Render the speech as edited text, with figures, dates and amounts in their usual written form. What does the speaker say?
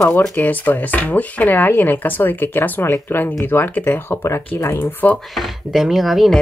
Favor, que esto es muy general y en el caso de que quieras una lectura individual, que te dejo por aquí la info de mi gabinete.